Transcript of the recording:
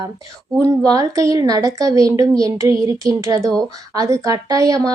உன் வாழ்க்கையில் நடக்க வேண்டும் என்று இருக்கின்றதோ அது கட்டாயமாக.